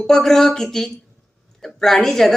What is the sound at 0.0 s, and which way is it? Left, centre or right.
A woman's voice, centre.